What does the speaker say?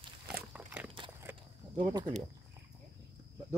動画撮ってるよ。